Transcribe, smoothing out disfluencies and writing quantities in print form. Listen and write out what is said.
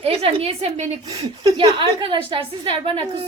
Ercan niye sen beni... Ya arkadaşlar sizler bana.